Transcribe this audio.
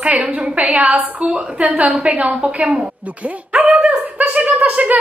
Caíram de um penhasco tentando pegar um Pokémon. Do quê? Ai, meu Deus, tá chegando, tá chegando.